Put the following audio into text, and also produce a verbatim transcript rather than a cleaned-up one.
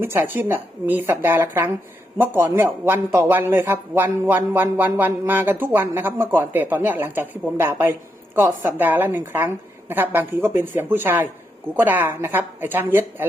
มิจฉาชีพเนี่ยมีสัปดาห์ละครั้ง เมื่อก่อนเนี่ยวันต่อวันเลยครับ วันวันวันวันวันมากันทุกวันนะครับ เมื่อก่อนแต่ตอนเนี้ยหลังจากที่ผมด่าไปก็สัปดาห์ละหนึ่งครั้งนะครับ บางทีก็เป็นเสียงผู้ชาย กูก็ด่านะครับไอ้ช้างเย็ด